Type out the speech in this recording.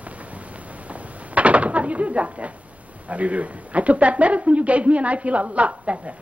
How do you do, Doctor? How do you do? I took that medicine you gave me and I feel a lot better.